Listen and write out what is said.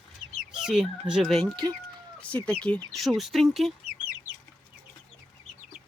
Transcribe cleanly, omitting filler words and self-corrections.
Всі живенькі, всі такі шустренькі.